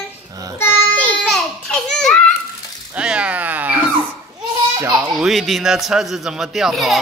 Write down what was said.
地北开始。哎呀，小吴玉婷的车子怎么掉头？